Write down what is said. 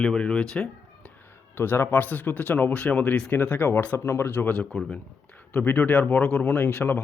Delivery রয়েছে। তো যারা পারচেস করতে চান অবশ্যই আমাদের স্ক্রিনে থাকা হোয়াটসঅ্যাপ নাম্বারে যোগাযোগ করবেন। তো ভিডিওটি আর বড় করবো না, ইনশাল্লাহ।